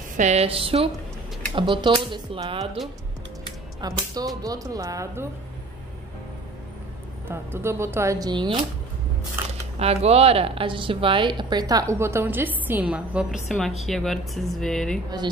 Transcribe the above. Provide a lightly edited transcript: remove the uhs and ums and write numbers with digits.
Fecho, abotou desse lado, abotou do outro lado. Tá tudo abotoadinho. Agora, a gente vai apertar o botão de cima. Vou aproximar aqui agora pra vocês verem. A gente